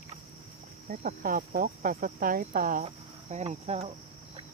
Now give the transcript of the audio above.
ได้ป๋าขาวปก ป๋าสไตล์ ป๋าแว่นเจ้า